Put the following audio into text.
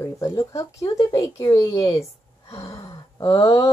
But look how cute the bakery is. Oh.